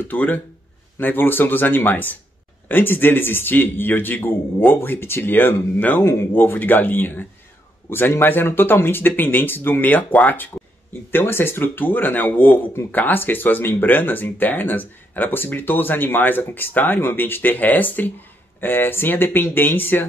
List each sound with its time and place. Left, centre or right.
0.1 s speech: left